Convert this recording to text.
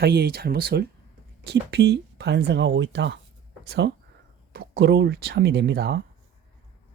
자기의 잘못을 깊이 반성하고 있다. 그래서 부끄러울 참이 됩니다.